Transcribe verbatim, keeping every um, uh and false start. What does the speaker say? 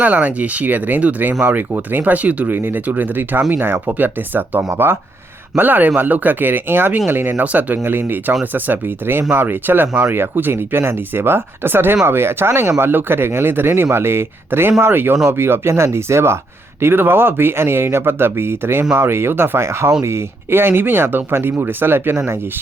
လာနိုင်ခြေရှိတဲ့သတင်းတုသတင်းမှားတွေကိုသတင်းဖတ်ရှုသူတွေအနေနဲ့ကြိုတင်သတိထားမိနိုင်အောင်ဖော်ပြတင်ဆက်သွားမှာပါ။မတ်လထဲမှာလှုပ်ခတ်ခဲ့တဲ့အင်အားပြင်းငလျင်နဲ့နောက်ဆက်တွဲငလျင်တွေအကြောင်းနဲ့ဆက်စပ်ပြီးသတင်းမှားတွေအချက်အလက်မှားတွေကအခုချိန်ထိပြန့်နှံ့နေဆဲပါ။တစ်ဆက်တည်းမှာပဲအခြားနိုင်ငံမှာလှုပ်ခတ်တဲ့ငလျင်သတင်းတွေမှာလည်းသတင်းမှားတွေရောနှောပြီးတော့ပြန့်နှံ့နေဆဲပါ။ဒီလိုသဘာဝဘေးအန္တရာယ်တွေနဲ့ပတ်သက်ပြီးသတင်းမှားတွေရုပ်သံဖိုင်အဟောင်းတွေ A I နည်းပညာသုံးဖန်တီးမှုတွေဆက်လက်ပြန့်နှံ့နိုင်ခြေ